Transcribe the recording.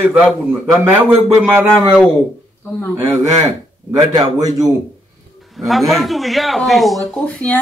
Eva gu nuẹn. Khama wẹ egbe ma rran mwẹ o. Ẹghẹ, gẹda wẹ yo. Ẹghẹ. Apostle, we hear of this. Oh, ẹko fian.